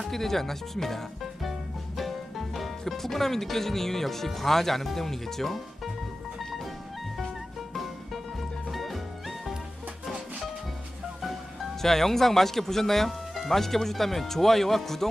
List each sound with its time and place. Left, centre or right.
0.1 s speech: centre
2.0 s music: centre
2.6 s speech: centre
6.4 s music: centre
7.8 s music: centre
11.8 s speech: centre